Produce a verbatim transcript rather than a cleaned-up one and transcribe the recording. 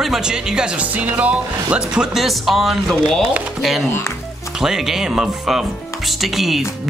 Pretty much it. You guys have seen it all. Let's put this on the wall and play a game of, of sticky